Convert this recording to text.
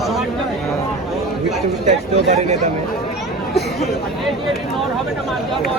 ঘুরতে ঘুরতে আসতেও পারেন এ দামে।